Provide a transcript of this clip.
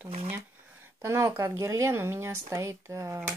У меня тоналка от Guerlain у меня стоит.